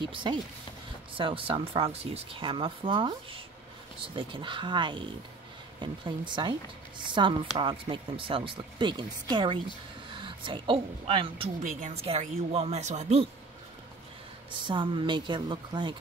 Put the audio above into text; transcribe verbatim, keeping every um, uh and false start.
Keep safe. So some frogs use camouflage so they can hide in plain sight. Some frogs make themselves look big and scary. Say, oh, I'm too big and scary, you won't mess with me. Some make it look like